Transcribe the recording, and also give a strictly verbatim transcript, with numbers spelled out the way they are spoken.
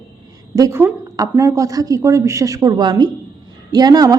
দেখুন, আপনার কথা কি করে বিশ্বাস করব আমি? ইয়ানা আমার।